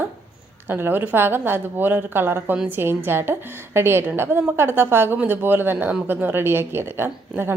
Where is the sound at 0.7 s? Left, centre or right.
Right.